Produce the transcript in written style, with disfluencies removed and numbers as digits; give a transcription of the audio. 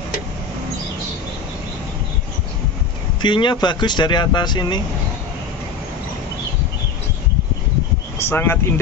View-nya bagus dari atas ini. Sangat indah.